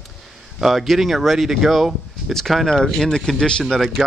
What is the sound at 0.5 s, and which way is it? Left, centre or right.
Speech, centre.